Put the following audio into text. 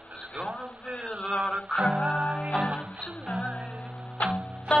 There's gonna be a lot of crying tonight.